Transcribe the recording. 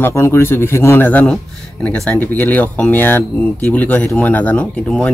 নামাকৰণ কৰিছোঁ, বিশেষ মই নাজানো এনেকৈ চাইণ্টিফিকেলি অসমীয়াত কি বুলি কয় সেইটো মই নাজানো, কিন্তু মই।